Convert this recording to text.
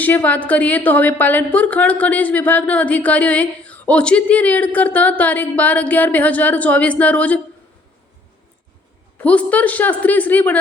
વિશે વાત કરીએ તો હવે પાલનપુર ખાણ ખનીજ વિભાગના અધિકારીઓએ ઓચિંતી રેડ કરતા તારીખ 12/11/2024ના રોજ ભૂસ્તર શાસ્ત્રી શ્રી.